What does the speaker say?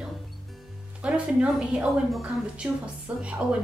غرف النوم هي أول مكان بتشوفه الصبح أول.